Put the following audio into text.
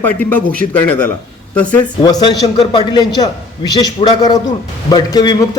पाठिंबा घोषित करण्यात आला. तसेच वसंत शंकर पाटील यांच्या विशेष पुढाकारातून भटके विमुक्त.